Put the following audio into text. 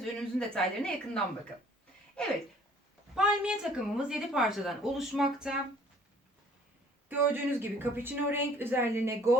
Ürünümüzün detaylarına yakından bakalım. Evet, palmiye takımımız 7 parçadan oluşmakta. Gördüğünüz gibi cappuccino renk, üzerlerine gold.